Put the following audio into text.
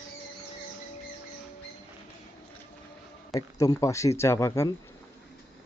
একদম পাশেই চা বাগান।